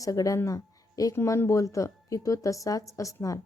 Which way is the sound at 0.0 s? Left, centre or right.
Left.